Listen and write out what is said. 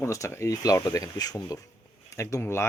50 টাকা। এই ফ্লাওয়ারটা দেখেন কি সুন্দর, একদম।